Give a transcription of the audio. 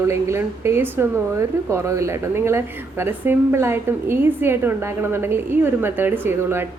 എങ്കിലും ടേസ്റ്റിനൊന്നും ഒരു കുറവില്ല കേട്ടോ. നിങ്ങൾ വളരെ സിമ്പിളായിട്ടും ഈസി ആയിട്ടും ഉണ്ടാക്കണമെന്നുണ്ടെങ്കിൽ ഈ ഒരു മെത്തേഡ് ചെയ്തോളൂ.